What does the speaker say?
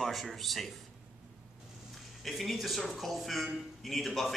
Dishwasher safe. If you need to serve cold food, you need a buffet.